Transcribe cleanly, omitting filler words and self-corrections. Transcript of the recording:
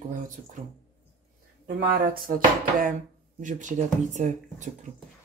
Cukru. Kdo má rád sladší krém, může přidat více cukru.